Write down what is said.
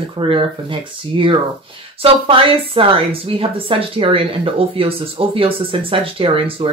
Career for next year. So fire signs, we have the Sagittarian and the Ophiuchus. Ophiuchus and Sagittarians who are